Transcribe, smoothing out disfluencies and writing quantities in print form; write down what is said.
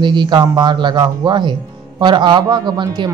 गंदगी का अंबार लगा हुआ है और आवागमन के।